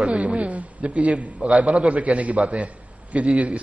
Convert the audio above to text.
पड़ रही है मुझे, जबकि ये गायबाना तौर पर कहने की बातें हैं कि जी।